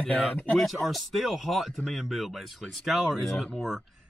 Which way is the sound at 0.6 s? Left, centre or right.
Centre.